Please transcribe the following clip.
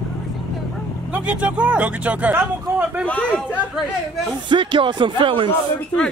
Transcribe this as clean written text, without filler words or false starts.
Go get your car. Go get your car. I'm gonna call Baby T. Sick y'all some felons.